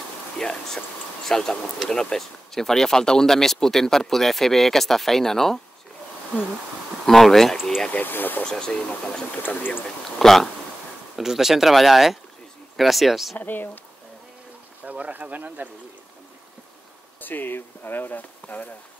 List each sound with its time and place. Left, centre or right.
0.4 s speech: centre
7.1 s speech: centre
7.9 s speech: left
8.5 s speech: centre
11.1 s speech: centre
13.4 s speech: left
14.9 s speech: right
17.2 s speech: left